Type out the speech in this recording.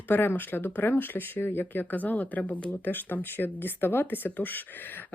Перемишля. До Перемишля ще, як я казала, треба було теж там ще діставатися, тож.